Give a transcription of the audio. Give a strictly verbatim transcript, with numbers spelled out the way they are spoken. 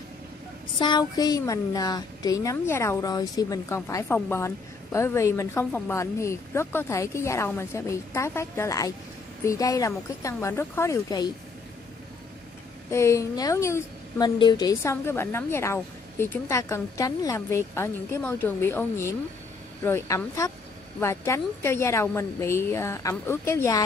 Sau khi mình trị nấm da đầu rồi thì mình còn phải phòng bệnh, bởi vì mình không phòng bệnh thì rất có thể cái da đầu mình sẽ bị tái phát trở lại, vì đây là một cái căn bệnh rất khó điều trị. Thì nếu như mình điều trị xong cái bệnh nấm da đầu thì chúng ta cần tránh làm việc ở những cái môi trường bị ô nhiễm, rồi ẩm thấp, và tránh cho da đầu mình bị ẩm ướt kéo dài.